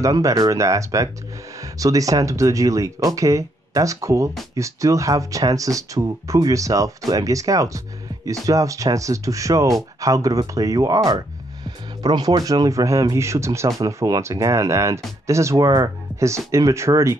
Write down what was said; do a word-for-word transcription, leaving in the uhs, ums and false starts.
Done better in that aspect. So they sent him to the G League. Okay, that's cool. You still have chances to prove yourself to N B A scouts. You still have chances to show how good of a player you are. But unfortunately for him, he shoots himself in the foot once again. And this is where his immaturity